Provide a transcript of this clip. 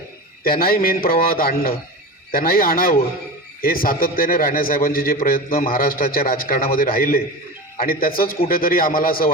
त्यांनाही मेन प्रवाहात आणणं, त्यांनाही आणावं, हे सातत्याने राणेसाहेबांचे जे प्रयत्न महाराष्ट्राच्या राजकारणामध्ये राहिले आणि त्याचंच कुठेतरी आम्हाला असं.